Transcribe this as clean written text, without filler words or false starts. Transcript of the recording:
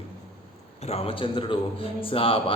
రామచంద్రుడు.